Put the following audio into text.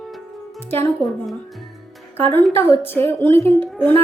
কেন করব না? কারণটা হচ্ছে উনি কিন্তু ওনার।